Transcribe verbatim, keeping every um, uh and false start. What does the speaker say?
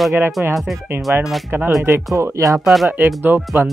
वगैरह को यहाँ से इनवाइट मत करना। और देखो यहाँ पर एक दो बंदे।